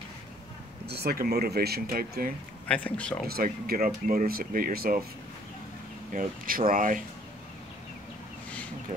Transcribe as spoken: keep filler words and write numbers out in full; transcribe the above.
Is this like a motivation type thing? I think so. Just like get up, motivate yourself, you know, try. Okay.